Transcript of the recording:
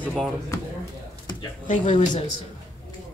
The bottom. Yeah. Thankfully it was those two.